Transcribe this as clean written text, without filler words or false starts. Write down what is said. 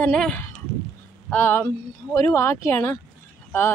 തന്നെ ഒരു വാക്യമാണ്.